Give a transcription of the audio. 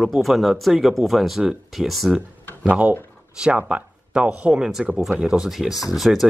的部分呢，这一个部分是铁丝，然后下板到后面这个部分也都是铁丝，所以这。